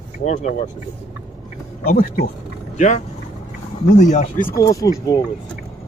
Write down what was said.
Можна ваші документи? А ви хто? Я Ну не я ж. військовослужбовець.